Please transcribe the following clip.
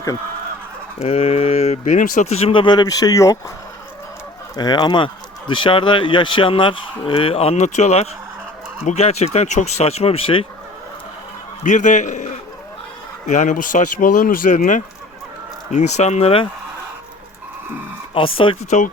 Bakın, benim satıcımda böyle bir şey yok. Ama dışarıda yaşayanlar anlatıyorlar. Bu gerçekten çok saçma bir şey. Bir de yani bu saçmalığın üzerine insanlara hastalıklı tavuk.